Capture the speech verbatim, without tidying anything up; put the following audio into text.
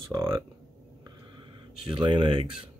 Saw it. She's laying eggs.